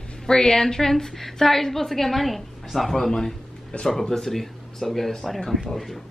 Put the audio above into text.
Free entrance. So how are you supposed to get money? It's not for the money. It's for publicity. What's up, guys? Whatever. Come follow through.